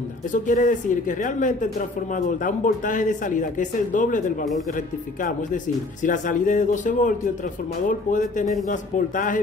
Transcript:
Eso quiere decir que realmente el transformador da un voltaje de salida que es el doble del valor que rectificamos. Es decir, si la salida es de 12 voltios, el transformador puede tener un voltaje